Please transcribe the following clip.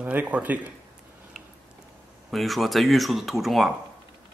来一块这个。我跟你说，在运输的途中啊。